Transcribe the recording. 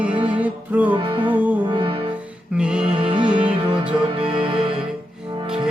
প্রভু নিরজনে।